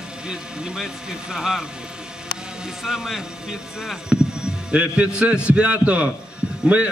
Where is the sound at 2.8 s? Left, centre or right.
Centre.